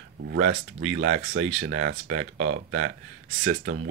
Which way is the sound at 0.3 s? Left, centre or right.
Right.